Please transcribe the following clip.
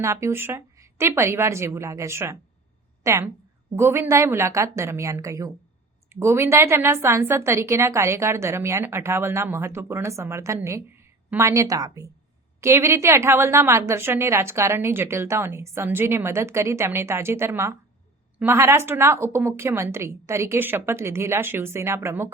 આપ્યું છે, તે પરિવાર જેવું લાગે છે, તેમ ગોવિંદાએ મુલાકાત દરમિયાન કહ્યું. ગોવિંદાએ તેમના સાંસદ તરીકેના કાર્યકાળ દરમિયાન અઠાવલના મહત્વપૂર્ણ સમર્થનને માન્યતા આપી. કેવી રીતે અઠાવલના માર્ગદર્શનને રાજકારણની જટિલતાઓને સમજીને મદદ કરી. તેમણે તાજેતરમાં મહારાષ્ટ્રના ઉપમુખ્યમંત્રી તરીકે શપથ લીધેલા શિવસેના પ્રમુખ.